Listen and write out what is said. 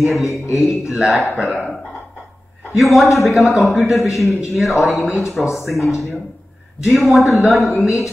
Nearly 8 lakh per annum. You want to become a computer vision engineer or image processing engineer? Do you want to learn image